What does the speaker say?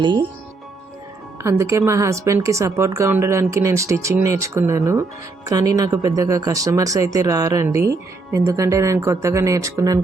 అందుకే మా హస్బెండ్కి సపోర్ట్గా ఉండడానికి నేను స్టిచ్చింగ్ నేర్చుకున్నాను. కానీ నాకు పెద్దగా కస్టమర్స్ అయితే రారండి, ఎందుకంటే నేను కొత్తగా నేర్చుకున్నాను.